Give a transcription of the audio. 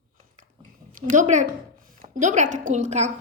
Dobra, dobra ta kulka.